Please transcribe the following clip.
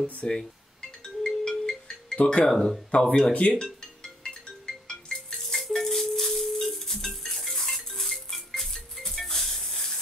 Sei. Tocando. Tá ouvindo aqui?